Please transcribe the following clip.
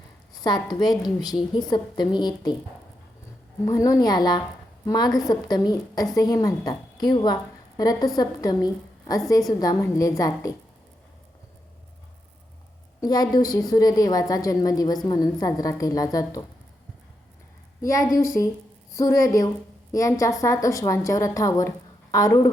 सातव्या दिवशी ही सप्तमी येते, म्हणून याला माघ सप्तमी असेही म्हणतात किंवा रथसप्तमी असे सुद्धा म्हणले जाते. या दिवशी सूर्यदेवाचा जन्मदिवस म्हणून साजरा केला जातो. या दिवशी सूर्यदेव यांच्या 7 अश्वांच्या रथावर आरूढ.